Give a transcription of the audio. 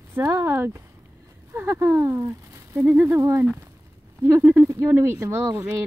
Dog. Then another one. You want to eat them all, really.